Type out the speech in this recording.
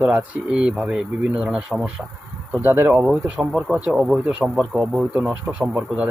আছি এইভাবে বিভিন্ন ধরনের সমস্যা। তো যাদের অবহিত সম্পর্ক আছে, অবহিত সম্পর্ক, অবহিত নষ্ট সম্পর্ক যাদের।